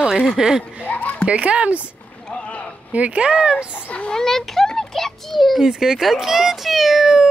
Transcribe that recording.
Here it comes. Here it comes. I'm gonna come and get you. He's gonna come get you.